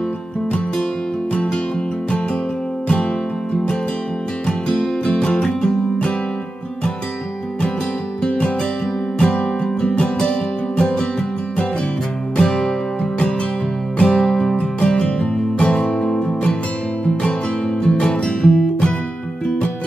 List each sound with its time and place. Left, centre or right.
1.3 s music: left
4.5 s music: centre
8.2 s music: left
12.4 s music: centre
13.9 s music: left
14.6 s music: left